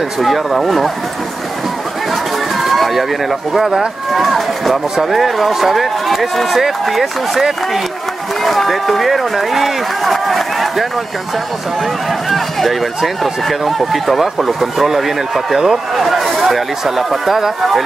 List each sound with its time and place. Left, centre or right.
0.2 s speech: centre
2.5 s speech: centre
12.1 s speech: centre